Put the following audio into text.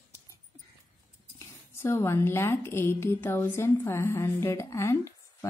So 1,80,505.